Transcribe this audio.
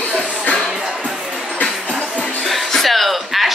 So I